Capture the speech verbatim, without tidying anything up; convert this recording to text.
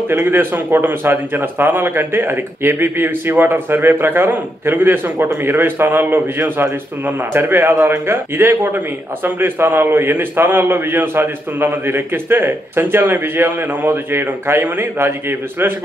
తెలుగుదేశం కూటమి సాధించిన స్థానాల కంటే అధికం. ABP C water survey ప్రకారం తెలుగుదేశం కూటమి ఇరవై స్థానాల్లో విజయం సాధిస్తుందన్న సర్వే ఆధారంగా ఇదే కూటమి అసెంబ్లీ స్థానాల్లో ఎన్ని స్థానాల్లో విజయం సాధిస్తుందన్నది లెక్కిస్తే సంచలన విజయాల్ని నమోదు చేయడం ఖాయమని రాజకీయ విశ్లేషకులు.